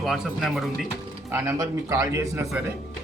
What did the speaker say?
WhatsApp number ఉంది, ఆ నెంబర్కి మీకు కాల్ చేసినా సరే.